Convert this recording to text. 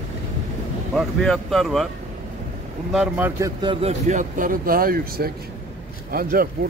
Bakliyatlar var. Bunlar marketlerde fiyatları daha yüksek. Ancak burada